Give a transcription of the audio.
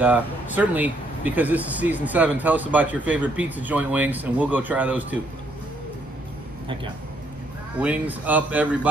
Certainly, because this is season 7, tell us about your favorite pizza joint wings, and we'll go try those too. Heck yeah. Wings up, everybody.